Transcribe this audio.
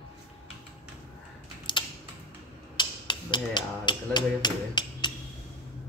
अबे यार गलत जगह पे गए।